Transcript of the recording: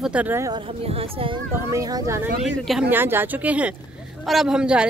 उतर रहे हैं और हम यहाँ से आए हैं, तो हमें यहाँ जाना नहीं है क्योंकि हम यहाँ जा चुके हैं और अब हम जा रहे हैं।